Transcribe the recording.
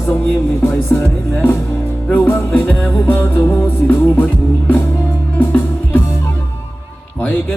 ส่งยิ้มไม่ค่อยเสยแน่ระวังไม่แน่ผู้เบาจะหูสิรู้บ่ถึง คอยก็